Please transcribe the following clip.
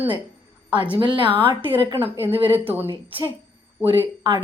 അജ്മലിനെ ആട്ടിയിറക്കണം എന്ന് വരെ തോന്നി. ഛേ, ഒരു.